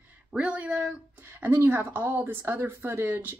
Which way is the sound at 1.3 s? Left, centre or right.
Right.